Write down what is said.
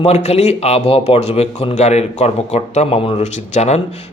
কুমারখালী আবহাওয়া পর্যবেক্ষণগারের কর্মকর্তা মামুনুর রশিদ জানান,